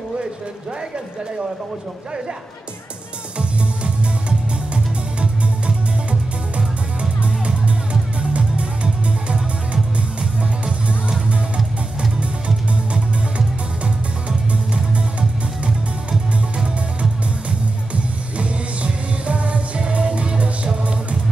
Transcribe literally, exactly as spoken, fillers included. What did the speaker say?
味全 Dragons 加加油，来帮我熊加油一下。